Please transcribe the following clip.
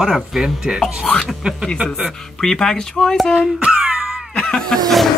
What a vintage. Jesus. Prepackaged poison.